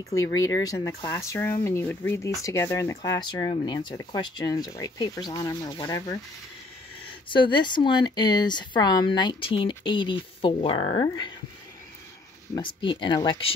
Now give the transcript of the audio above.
Weekly readers in the classroom, and you would read these together in the classroom and answer the questions or write papers on them or whatever. So this one is from 1984. Must be an election.